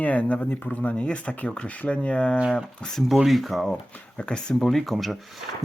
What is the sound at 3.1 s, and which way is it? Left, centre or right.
Speech, centre.